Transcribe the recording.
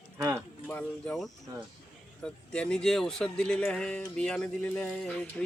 माल जाऊन. तर त्यांनी जे औषध दिलेले आहे, बियाणे दिलेले आहे, हे.